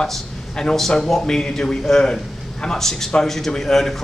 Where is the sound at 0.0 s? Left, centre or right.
Centre.